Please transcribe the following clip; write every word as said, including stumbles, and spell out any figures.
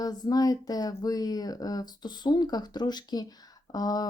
Знаєте, ви в стосунках трошки.